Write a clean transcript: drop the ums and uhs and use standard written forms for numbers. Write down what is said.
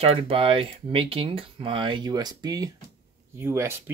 Started by making my USB.